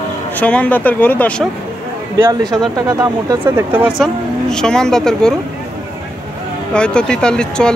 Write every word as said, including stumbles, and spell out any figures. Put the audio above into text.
সমান দাঁতের গরু দর্শক, বিয়াল্লিশ হাজার টাকা দাম উঠেছে, দেখতে পাচ্ছেন সমান দাঁতের গরু, হয়তো তেতাল্লিশ চুয়াল্লিশ।